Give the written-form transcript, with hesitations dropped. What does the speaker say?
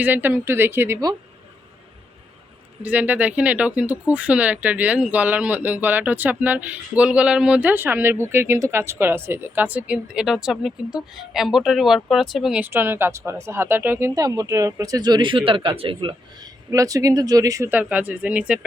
ডিজাইনটা আমি একটু দেখিয়ে দিব। ডিজাইনটা দেখেন, এটাও কিন্তু খুব সুন্দর একটা ডিজাইন। গলাটা হচ্ছে আপনার গোল গলার মধ্যে, সামনের বুকের কিন্তু কাজ করা আছে। কাছে কিন্তু এটা হচ্ছে আপনি কিন্তু এমব্রয়ডারি ওয়ার্ক করা আছে এবং স্টোনের কাজ করা আছে। হাতাটাও কিন্তু এমব্রয়ডারি ওয়ার্ক করা আছে, জরি সুতার কাজ। এগুলো হচ্ছে কিন্তু জরি সুতার কাজ। যে নিচের।